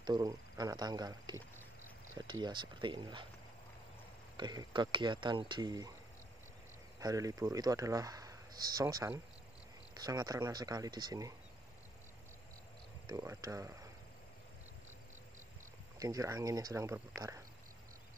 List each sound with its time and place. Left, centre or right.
0.0 s speech: centre
2.4 s speech: centre
4.4 s speech: centre
7.0 s speech: centre
13.0 s speech: centre
16.0 s speech: centre